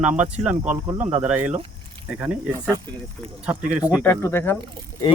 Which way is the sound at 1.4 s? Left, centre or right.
Right.